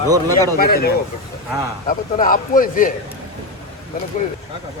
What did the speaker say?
જોર લગાડો છે તમે. હા. હા, પણ તને આપવો છે તને કોઈ.